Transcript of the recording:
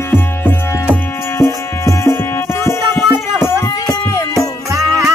तू तो मदहोशी में मुआ।